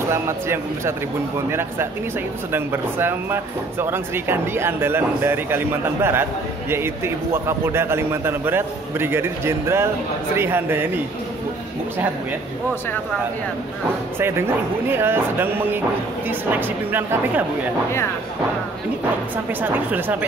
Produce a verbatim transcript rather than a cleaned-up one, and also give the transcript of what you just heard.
Selamat siang pemirsa Tribun Pontianak. Saat ini saya itu sedang bersama seorang Srikandi andalan dari Kalimantan Barat, yaitu Ibu Wakapolda Kalimantan Barat, Brigadir Jenderal Sri Handayani. Bu, Bu sehat Bu ya? Oh, sehat walafiat. Saya dengar Ibu ini uh, sedang mengikuti seleksi pimpinan K P K Bu ya? Iya. Ini kok sampai saat ini sudah sampai